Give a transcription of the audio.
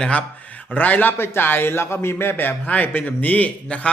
นะครับ รายรับรายจ่ายเราก็มีแม่แบบให้เป็นแบบนี้นะครับ